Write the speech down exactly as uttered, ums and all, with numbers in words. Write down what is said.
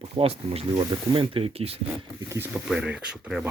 Покласти, можливо, документи якісь, якісь папери, якщо треба.